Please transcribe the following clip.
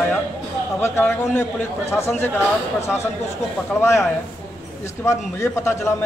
अवगत कराने को उन्होंने पुलिस प्रशासन से कहा, प्रशासन को उसको पकड़वाया है। इसके बाद मुझे पता चला, मैं।